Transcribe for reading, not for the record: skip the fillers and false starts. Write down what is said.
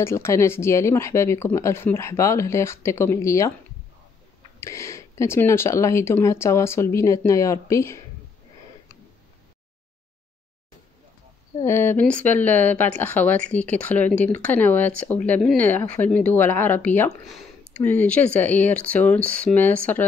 القناة ديالي. مرحبا بكم، الف مرحبا، الله يخطيكم عليا. كنتمنى ان شاء الله يدوم هذا التواصل بيناتنا يا ربي. بالنسبة لبعض الأخوات اللي كيدخلوا عندي من قنوات اولا من عفوا من دول عربية، الجزائر، تونس، مصر.